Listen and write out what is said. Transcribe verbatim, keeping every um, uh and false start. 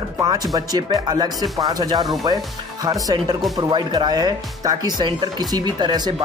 पांच बच्चे पे अलग से पांच हजार रुपए हर सेंटर को प्रोवाइड कराए हैं, ताकि सेंटर किसी भी तरह से।